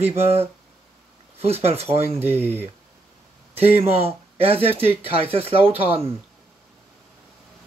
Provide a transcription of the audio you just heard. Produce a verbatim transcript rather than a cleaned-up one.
Liebe Fußballfreunde, Thema R S F C Kaiserslautern.